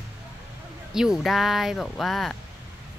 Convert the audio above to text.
อยู่ได้แบบว่า